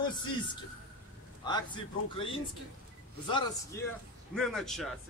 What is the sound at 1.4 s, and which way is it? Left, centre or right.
A man's voice, centre.